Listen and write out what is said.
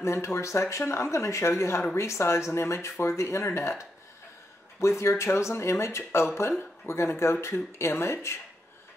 Mentor section, I'm going to show you how to resize an image for the internet. With your chosen image open, we're going to go to Image,